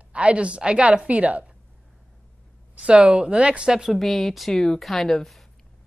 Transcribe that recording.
I gotta feet up. So the next steps would be to kind of